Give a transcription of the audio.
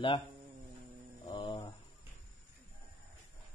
Lah.